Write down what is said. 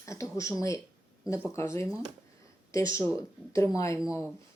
А того, що ми не показуємо, те, що тримаємо.